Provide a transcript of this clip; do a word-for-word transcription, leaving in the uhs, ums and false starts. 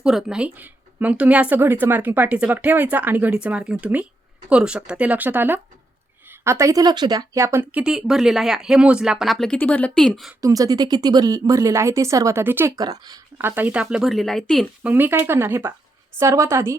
पुरत नाही. मग तुम्ही असं घडीचं मार्किंग पाठीचं भाग ठेवायचा आणि घडीचं मार्किंग तुम्ही करू शकता. ते लक्षात आलं? आता इथे लक्ष द्या, हे आपण किती भरलेलं आहे हे मोजलं आपण, आपलं किती भरलं तीन. तुमचं तिथे किती भर भरलेलं आहे ते सर्वात आधी चेक करा. आता इथं आपलं भरलेलं आहे तीन. मग मी काय करणार हे पहा, सर्वात आधी.